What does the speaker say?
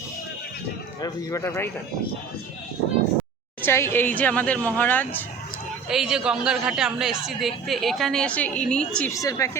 Fish butter ফ্রাইটা। চাই। এই যে আমাদের মহারাজ, এই যে গঙ্গার ঘাটে আমরা এসেছি দেখতে, এখানে এসে ইনি চিপসের প্যাকেট।